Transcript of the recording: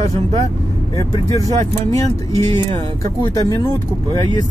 Да, придержать момент и какую-то минутку, есть.